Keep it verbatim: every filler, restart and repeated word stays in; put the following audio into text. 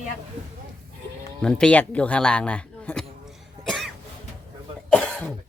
มันเปียกอยู่ข้างล่างนะ